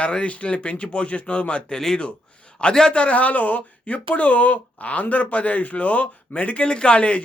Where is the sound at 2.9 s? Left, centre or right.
Left.